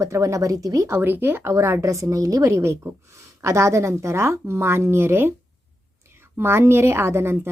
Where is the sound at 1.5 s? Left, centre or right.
Right.